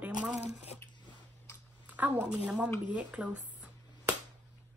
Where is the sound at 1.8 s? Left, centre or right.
Centre.